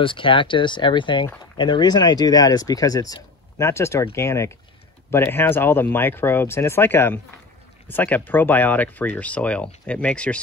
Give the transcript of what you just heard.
Cactus, everything. And the reason I do that is because it's not just organic, but it has all the microbes, and it's like a probiotic for your soil. It makes your